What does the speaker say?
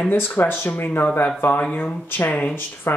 In this question, we know that volume changed from